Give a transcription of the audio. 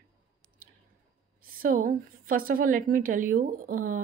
So first of all, let me tell you.